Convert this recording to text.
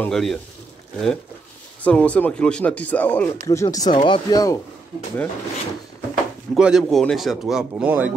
Angalia. Eh? Sasa unasema kilo 29 au kilo 29 wapi hao? Eh? Nilikuwa najaribu kuwaonesha tu hapo. Unaona?